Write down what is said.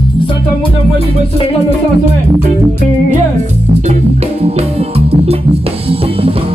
Sant muñ a moytu mooy suñu kàddu saa su ne. Yes.